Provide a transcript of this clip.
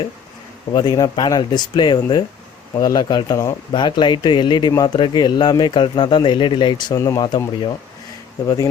இப்போ பார்த்தீங்கன்னா panel display வந்து முதல்ல கழட்டணும். Back light LED மாற்றுறதுக்கு எல்லாமே கழட்டினா தான் அந்த எல்இடி லைட்ஸ் வந்து மாற்ற முடியும். இது பார்த்திங்கன்னா.